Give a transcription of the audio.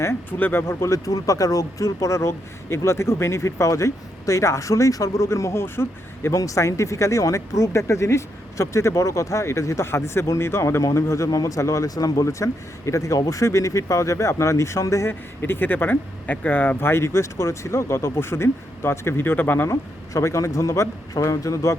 হ্যাঁ, চুলে ব্যবহার করলে চুল পাকা রোগ, চুল পড়া রোগ, এগুলো থেকেও বেনিফিট পাওয়া যায়। তো এটা আসলেই সর্বরোগের মহ ওষুধ এবং সায়েন্টিফিক্যালি অনেক প্রুভড একটা জিনিস। সবচেয়ে বড় কথা, এটা যেহেতু হাদিসে বর্ণিত, আমাদের মহানবী হযরত মুহাম্মদ সাল্লাল্লাহু আলাইহি সাল্লাম বলেছেন, এটা থেকে অবশ্যই বেনিফিট পাওয়া যাবে। আপনারা নিঃসন্দেহে এটি খেতে পারেন। এক ভাই রিকোয়েস্ট করেছিল গত পরশু দিন, তো আজকে ভিডিওটা বানানো। সবাইকে অনেক ধন্যবাদ, সবাই আমার জন্য দোয়া।